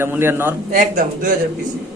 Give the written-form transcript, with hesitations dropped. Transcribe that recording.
মুন্ডিয়ান নর। একদম 2000 পিস।